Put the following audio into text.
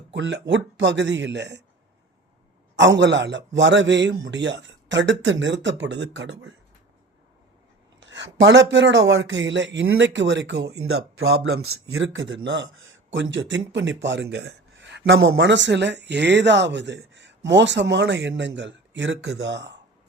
உட்பகுதியில் அவங்களால வரவே முடியாது. தடுத்து நிறுத்தப்படுது கடவுள். பல பேரோட வாழ்க்கையில் இன்னைக்கு வரைக்கும் இந்த ப்ராப்ளம்ஸ் இருக்குதுன்னா கொஞ்சம் திங்க் பண்ணி பாருங்க. நம்ம மனசில் ஏதாவது மோசமான எண்ணங்கள் இருக்குதா?